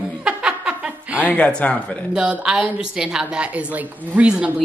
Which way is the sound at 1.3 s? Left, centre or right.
Centre.